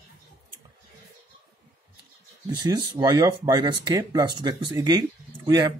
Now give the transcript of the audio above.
This is y of minus k plus 2. That means again we have